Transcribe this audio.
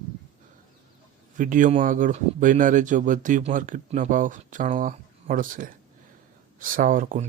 વિડીયોમાં આગળ બન્યા રહેજો, બધી માર્કેટના ભાવ જાણવા મળશે. સાવરકુંડલા.